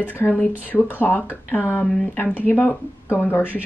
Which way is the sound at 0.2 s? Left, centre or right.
Left.